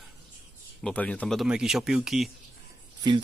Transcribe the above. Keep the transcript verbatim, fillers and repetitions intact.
Bo pewnie tam będą jakieś opiłki, filtr.